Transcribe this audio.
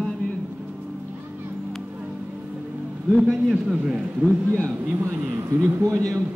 Ну и, конечно же, друзья, внимание, переходим.